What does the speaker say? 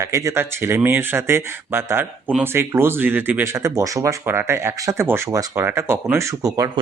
থাকে যে তার ছেলে মেয়ের সাথে বা তার কোনো সেই ক্লোজ রিলেটিভের সাথে বসবাস করাটা, একসাথে বসবাস করাটা কখনোই সুখকর।